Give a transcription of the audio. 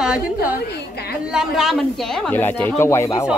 Rồi, chính rồi. Mình làm ra mình trẻ mà. Vậy là chị có quay bả.